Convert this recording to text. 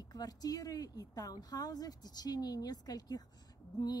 Квартиры и таунхаузы в течение нескольких дней.